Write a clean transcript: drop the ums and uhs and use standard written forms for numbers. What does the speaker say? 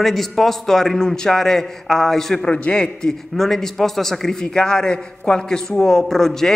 è disposto a rinunciare ai suoi progetti, non è disposto a sacrificare qualche suo progetto.